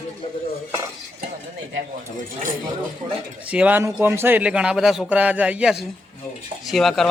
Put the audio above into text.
સેવાનું કોમ છે એટલે ઘણા બધા છોકરા આજે આવી ગયા છે સેવા કરવા.